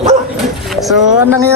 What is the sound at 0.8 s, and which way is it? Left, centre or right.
Speech, centre.